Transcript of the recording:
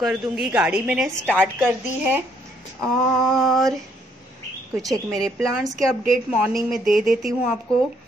कर दूंगी। गाड़ी मैंने स्टार्ट कर दी है और कुछ एक मेरे प्लांट्स के अपडेट मॉर्निंग में दे देती हूँ आपको।